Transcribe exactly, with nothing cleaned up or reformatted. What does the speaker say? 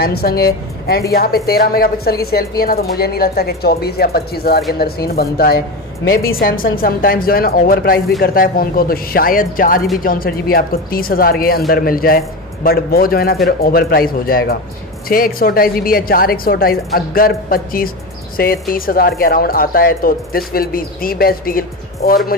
Samsung है। And यहाँ पे तेरह मेगापिक्सल की सेल्फी है ना, तो मुझे नहीं लगता कि चौबीस या पच्चीस हज़ार के अंदर सीन बनता है। May be Samsung sometimes जो है ना ओवर प्राइस भी करता है फ़ोन को, तो शायद चार जी बी चौंसठ जी बी आपको तीस हज़ार के अंदर मिल जाए, बट वो जो है ना फिर ओवर प्राइस हो जाएगा। छः एक सौ अट्ठाईस जी बी या चार एक सौ अट्ठाईस अगर पच्चीस से तीस हज़ार के अराउंड आता है तो this will be the best deal। और मुझे।